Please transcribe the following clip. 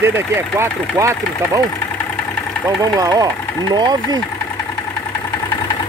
Dedo aqui é 4, 4, tá bom? Então vamos lá, ó. 9.